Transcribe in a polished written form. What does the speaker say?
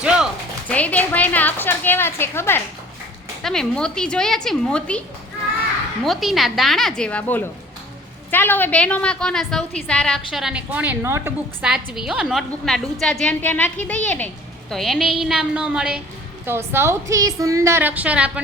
જો જયદેવભાઈના અક્ષર કેવા છે ખબર? તમે મોતી જોયા છે? મોતી, મોતીના દાણા જેવા. બોલો, ચાલો હવે બહેનોમાં કોના સૌથી સારા અક્ષર અને કોણે નોટબુક સાચવી? હો, નોટબુકના ડૂચા જ્યાં ત્યાં નાખી દઈએ ને તો એને ઇનામ ન મળે. તો સૌથી સુંદર અક્ષર આપણને.